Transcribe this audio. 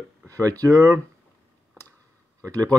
Fait que les prochains